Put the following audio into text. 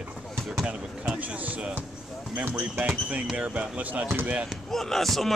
Is there kind of a conscious memory bank thing there about let's not do that? Well, not so much.